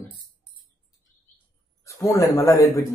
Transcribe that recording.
ஸ்பூன்ல இந்த மாதிரிலாம் வேர்ப்பிச்சு.